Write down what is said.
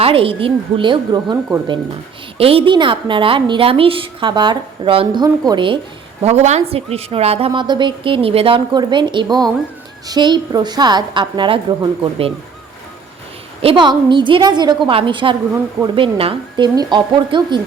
আর এই দিন ভুলেও গ্রহণ করবেন না। এই দিন আপনারা নিরামিষ খাবার রন্ধন করে ভগবান শ্রীকৃষ্ণ রাধা মাধবকে নিবেদন করবেন এবং সেই প্রসাদ আপনারা গ্রহণ করবেন। এবং নিজেরা যেরকম আমিষাহার গ্রহণ করবেন না, তেমনি অপরকেও কিন্তু।